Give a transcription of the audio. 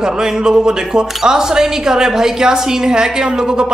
कर लो, इन लोगों को देखो आसरा ही नहीं कर रहे भाई। क्या सीन है कि उन लोगों को।